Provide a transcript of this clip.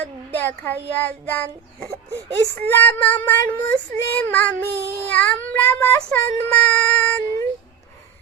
দেখাইয়া যান। ইসলাম আমার, মুসলিম আমি, আমরা মুসলমান।